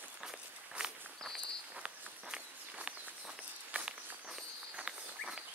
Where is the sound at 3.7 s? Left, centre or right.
Right.